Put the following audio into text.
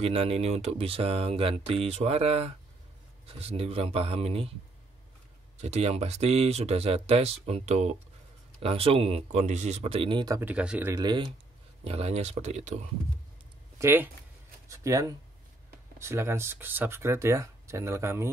Kemungkinan ini untuk bisa ganti suara, saya sendiri kurang paham ini. Jadi yang pasti sudah saya tes untuk langsung kondisi seperti ini, tapi dikasih relay, nyalanya seperti itu. Oke, sekian. Silakan subscribe ya channel kami.